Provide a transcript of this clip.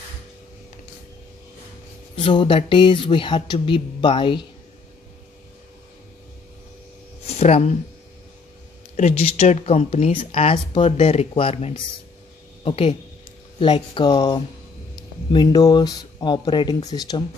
So that is, we had to be buy from registered companies as per their requirements. Okay, like Windows operating system.